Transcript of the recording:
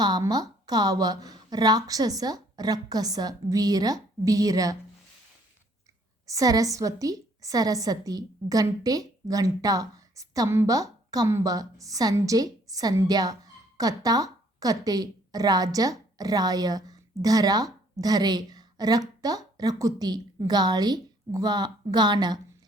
ಕಾಮ ಕಾವ, ರಾಕ್ಷಸ ರಕ್ಕಸ, ವೀರ ಬೀರ. ಸರಸ್ವತಿ ಸರಸತಿ, ಗಂಟೆ ಘಂಟಾ, ಸ್ತಂಭ ಕಂಬ, ಸಂಜೆ ಸಂಧ್ಯಾ, ಕಥಾ ಕತೆ, ರಾಜ ರಾಯ, ಧರ ಧರೆ, ರಕ್ತ ರಕುತಿ, ಗಾಳಿ ಗಾಣ.